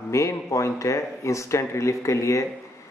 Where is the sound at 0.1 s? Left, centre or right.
Left.